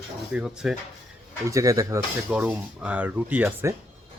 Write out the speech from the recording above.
শুরুতেই হচ্ছে এই জায়গায় দেখা যাচ্ছে গরম রুটি আছে।